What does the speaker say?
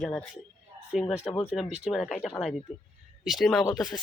লাগছে। সিম গাছটা বলছিলাম বৃষ্টি মারা কাইটা ফালাই দিতে, বৃষ্টির মা বলতেছে।